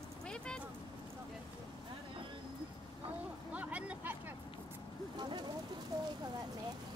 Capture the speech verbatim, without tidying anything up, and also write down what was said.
Waving. No, not in the picture.